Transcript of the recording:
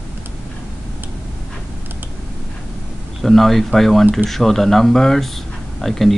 So now if I want to show the numbers, I can